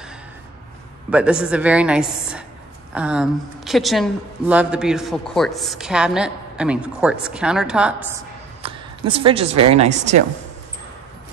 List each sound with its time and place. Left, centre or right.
1.1 s speech: centre
8.6 s a sound: centre
9.7 s speech: right